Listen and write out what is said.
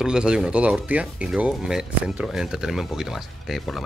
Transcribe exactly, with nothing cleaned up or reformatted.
El desayuno toda hostia y luego me centro en entretenerme un poquito más, que por la